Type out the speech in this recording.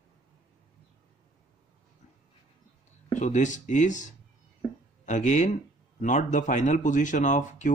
So this is again not the final position of Q.